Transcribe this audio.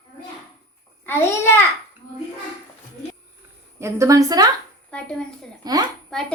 അറിയില്ല. എന്ത് മത്സരാ? പാട്ട് മത്സരം. ഏ? പാട്ട്.